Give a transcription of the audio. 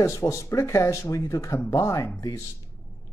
For split cache, we need to combine these.